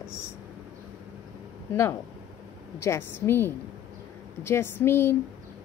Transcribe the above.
Now, jasmine. Jasmine.